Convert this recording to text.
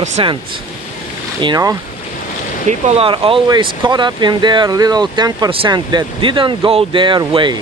You know, people are always caught up in their little 10% that didn't go their way.